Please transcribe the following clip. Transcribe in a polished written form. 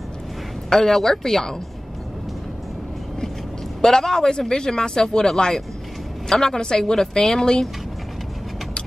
And that work for y'all. But I've always envisioned myself with a, like, I'm not gonna say with a family,